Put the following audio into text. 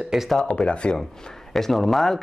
Esta operación. Es normal.